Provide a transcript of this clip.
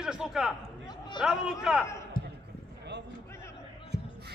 Stižeš, Luka! Bravo, Luka!